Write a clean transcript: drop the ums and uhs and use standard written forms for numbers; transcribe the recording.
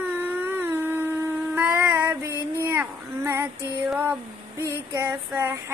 بنعمة ربك.